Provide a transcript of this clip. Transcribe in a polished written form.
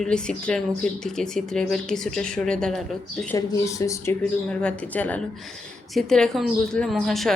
চিত্রার মুখের দিকে। চিত্রা এবার কিছুটা সরে দাঁড়ালো। তুষার গিয়ে সুইচ টিপে রুমের বাতি জ্বালালো। চিত্রা এখন বুঝলে মহাশয়।